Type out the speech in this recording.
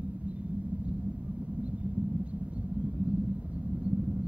(no speech)